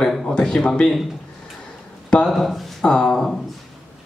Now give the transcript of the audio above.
Of the human being. But